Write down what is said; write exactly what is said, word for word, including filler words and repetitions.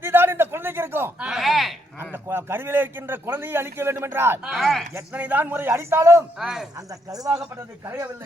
இதுதான் இந்த குழந்தைக்கு இருக்கும். அந்த கு- கருவிலே இருக்கின்ற குழந்தையை அழிக்க வேண்டும் என்றால் எத்தனை தான் முறை அடித்தாலும் அந்த கருவாகப்பட்டது கரையவில்லை.